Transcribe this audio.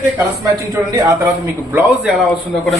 Colours matching చూడండి. ఆ తర్వాత మీకు బ్లౌజ్ ఎలా వస్తుందో కూడా.